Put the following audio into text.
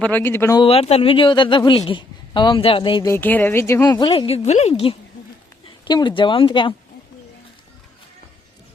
ફરવા ગઈ હતી, પણ હું વાર્તા વિડીયો ઉતારતા ભૂલી ગઈ. હવે આમ જવા દઈ દઈ ઘેરે. બીજું હું ભૂલાઈ ગયું, ભૂલાઈ ગયું. કેમ જવા આમ કે આમ.